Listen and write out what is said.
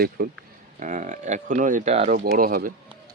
দেখুন, এখনও এটা আরও বড় হবে।